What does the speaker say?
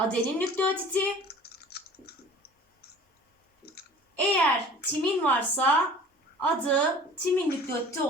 Adenin nükleotiti. Eğer timin varsa adı timin nükleotiti.